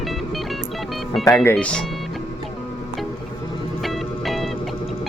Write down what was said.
Ang tayo, guys.